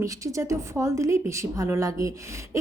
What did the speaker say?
মিষ্টি জাতীয় ফল দিলেই বেশি ভালো লাগে।